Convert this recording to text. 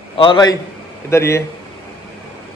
और भाई इधर ये।